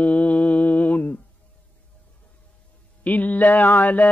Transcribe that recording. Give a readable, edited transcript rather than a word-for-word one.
إلا على.